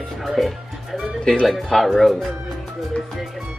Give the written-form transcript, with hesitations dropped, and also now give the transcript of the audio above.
Tastes like pot roast.